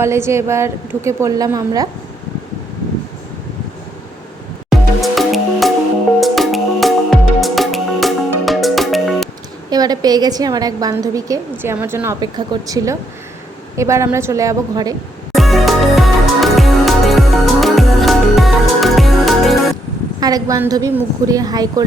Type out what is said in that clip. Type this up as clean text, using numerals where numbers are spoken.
কলেজে এবার ঢুকে পড়লাম আমরা। এবারে পেয়ে গেছি আমার এক বান্ধবীকে, যে আমার জন্য অপেক্ষা করছিল। এবার আমরা চলে যাবো ঘরে। আরেক বান্ধবী মুখ ঘুরিয়ে হাই।